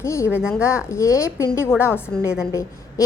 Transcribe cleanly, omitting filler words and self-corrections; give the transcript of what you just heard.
ఈ విధంగా ఏ పిండి కూడా అవసరం లేదండి.